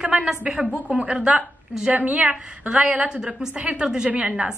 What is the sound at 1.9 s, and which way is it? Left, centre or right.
A woman's voice, right.